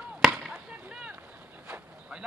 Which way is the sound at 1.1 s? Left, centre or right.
Right.